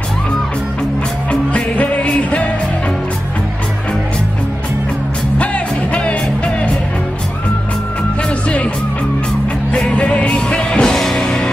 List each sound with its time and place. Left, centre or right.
1.3 s music: left
5.4 s music: left
9.8 s music: left
10.9 s music: centre